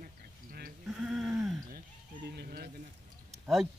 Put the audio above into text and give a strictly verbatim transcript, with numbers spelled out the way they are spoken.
এই।